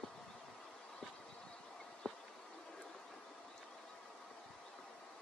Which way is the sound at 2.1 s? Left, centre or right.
Centre.